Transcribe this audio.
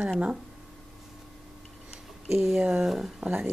À la main. Et voilà.